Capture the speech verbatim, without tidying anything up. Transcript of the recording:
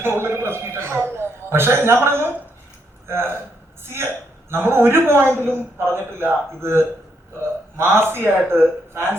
ഉള്ളൊരു press meet ഉണ്ട്. പക്ഷെ ഞാൻ പറയുന്നു, സി, നമ്മൾ ഒരു പോയിന്റിലും പറഞ്ഞിട്ടില്ല ഇത് മാസിയായിട്ട് ഫാൻസ്.